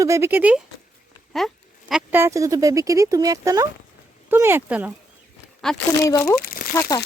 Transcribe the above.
বেবিকে দিই। হ্যাঁ, একটা আছে, দুটো বেবিকে দিই। তুমি একটা নাও, তুমি একটা নাও। আর তো নেই বাবু, ফাঁকা।